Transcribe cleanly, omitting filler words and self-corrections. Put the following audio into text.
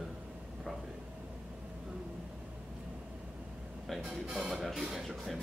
Prophet. Thank you. Oh my gosh, your hands are clammy.